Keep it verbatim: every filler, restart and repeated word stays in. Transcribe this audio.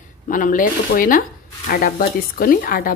మనం లేకపోయినా ఆ డబ్బా తీసుకొని ఆ డబ్బా.